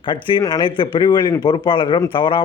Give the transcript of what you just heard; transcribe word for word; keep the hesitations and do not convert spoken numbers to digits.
கட்சியின் அனைத்து பிரிவுகளின் பொறுப்பாளர்களும் தவறாமல்.